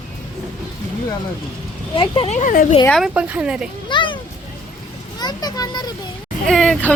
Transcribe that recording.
एकटा नाही खाणार भे, आम्ही पण खाणार आहे. खाऊ.